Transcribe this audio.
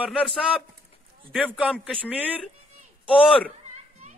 Governor साहब, डिवकॉम कश्मीर और।